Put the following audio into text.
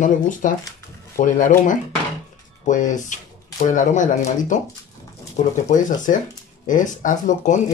No le gusta por el aroma, pues por el aroma del animalito, pues lo que puedes hacer es hazlo con